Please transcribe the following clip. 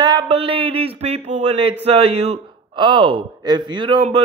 Not believe these people when they tell you, oh, if you don't